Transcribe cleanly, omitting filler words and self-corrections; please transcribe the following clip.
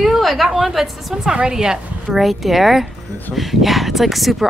I got one, but this one's not ready yet. Right there. This one? Yeah, it's like super